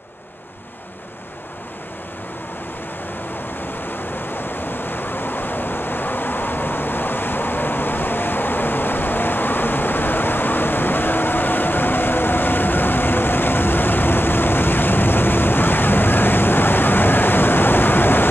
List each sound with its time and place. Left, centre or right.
3.9 s waves: left